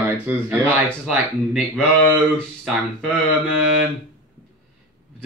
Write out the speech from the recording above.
Writers, yeah. Writers like Nick Roche, Simon Furman.